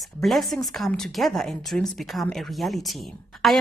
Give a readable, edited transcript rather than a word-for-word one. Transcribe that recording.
Blessings come together and dreams become a reality. I am